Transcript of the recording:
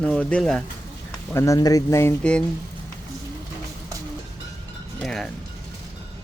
Noodle ah. 119. Yan.